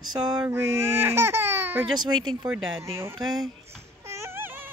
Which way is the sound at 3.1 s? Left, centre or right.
Right.